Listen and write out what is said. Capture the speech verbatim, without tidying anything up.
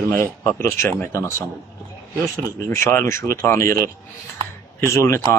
Papiros çəkməkdən asan olubdur. Görürsünüz, biz Mikayıl Müşfiqi tanıyırıq, Füzulini tanıyırıq.